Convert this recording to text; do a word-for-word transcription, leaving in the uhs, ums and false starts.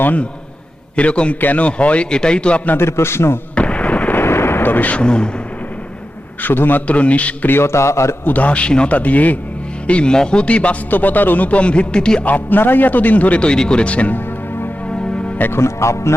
এরকম কেন হয়, এটাই তো আপনাদের প্রশ্ন। তবে শুনুন, শুধুমাত্র নিষ্ক্রিয়তা আর উদাসীনতা দিয়ে এই মহতি বাস্তবতার অনুপম ভিত্তিটি আপনারাই এতদিন ধরে তৈরি করেছেন। এখন আপনার।